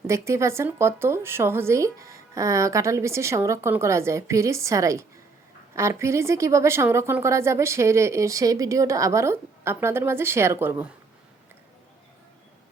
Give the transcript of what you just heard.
দেখতেই পাচ্ছেন কত সহজেই কাঁঠাল বিচি সংরক্ষণ করা যায় ফ্রিজ ছাড়াই। আর ফ্রিজে কিভাবে সংরক্ষণ করা যাবে সেই ভিডিওটা আবারও আপনাদের মাঝে শেয়ার করব।